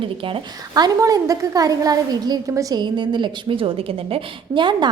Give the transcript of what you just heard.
ഇരിക്കുകയാണ്. അനുമോൾ എന്തൊക്കെ കാര്യങ്ങളാണ് വീട്ടിലിരിക്കുമ്പോൾ ചെയ്യുന്നതെന്ന് ലക്ഷ്മി ചോദിക്കുന്നുണ്ട്. ഞാൻ